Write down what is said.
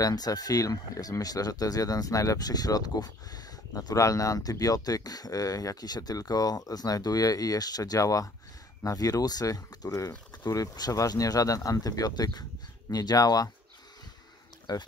Kręcę film. Myślę, że to jest jeden z najlepszych środków, naturalny antybiotyk, jaki się tylko znajduje i jeszcze działa na wirusy, który przeważnie żaden antybiotyk nie działa. W